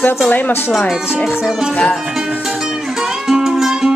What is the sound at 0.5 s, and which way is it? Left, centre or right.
Speech, left.